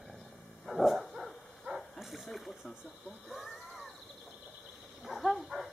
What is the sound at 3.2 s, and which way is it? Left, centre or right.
Wild animals, centre.